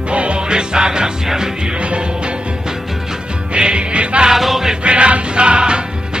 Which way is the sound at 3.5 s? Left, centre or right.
Right.